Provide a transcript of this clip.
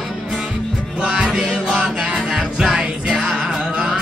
Babylon Energizer.